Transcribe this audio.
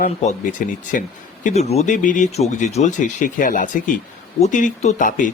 পথ বেছে নিচ্ছেন। কিন্তু রোদে বেরিয়ে চোখ যে জ্বলছে সে খেয়াল আছে কি? অতিরিক্ত তাপে।